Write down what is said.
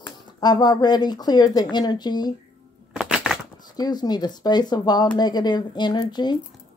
I've already cleared the energy, excuse me, the space of all negative energy.